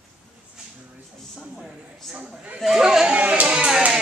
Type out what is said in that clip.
Somewhere, somewhere. There.